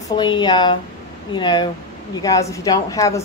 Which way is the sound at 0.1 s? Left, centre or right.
Centre.